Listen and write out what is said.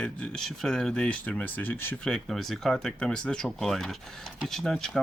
Şifreleri değiştirmesi, şifre eklemesi, kart eklemesi de çok kolaydır. İçinden çıkan